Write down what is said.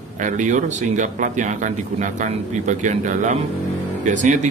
Air liur, sehingga plat yang akan digunakan di bagian dalam biasanya.